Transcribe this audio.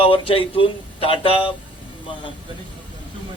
वरच्या इथून टाटा.